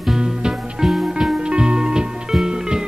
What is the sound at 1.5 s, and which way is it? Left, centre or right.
Music, right.